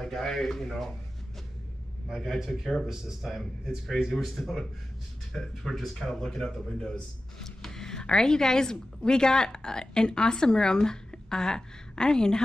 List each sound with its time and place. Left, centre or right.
0.0 s speech: centre
2.1 s speech: centre
5.3 s speech: centre